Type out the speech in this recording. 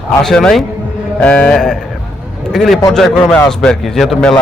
আসে নাই। এগুলি পর্যায়ক্রমে আসবে আর কি, যেহেতু মেলা।